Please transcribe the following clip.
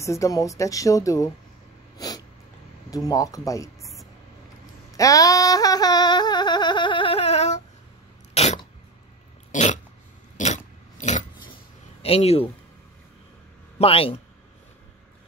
Is the most that she'll do. Do mock bites. And you. Mine.